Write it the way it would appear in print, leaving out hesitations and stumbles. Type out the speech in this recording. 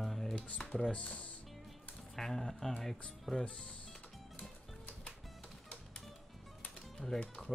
Express.